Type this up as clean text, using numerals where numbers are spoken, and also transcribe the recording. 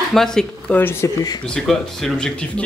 Moi, c'est... je sais plus. Je sais quoi? C'est l'objectif qui?